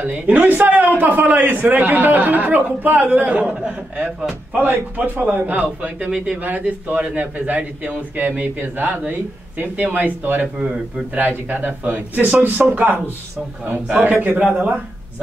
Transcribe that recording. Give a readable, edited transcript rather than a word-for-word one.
E não ensaiamos pra falar isso, né? Quem tava tudo preocupado, né, irmão? É, fala. Fala aí, pode falar, irmão. Ah, o funk também tem várias histórias, né? Apesar de ter uns que é meio pesado aí, sempre tem uma história por trás de cada funk. Vocês são de São Carlos. São Carlos. Qual que é a quebrada lá?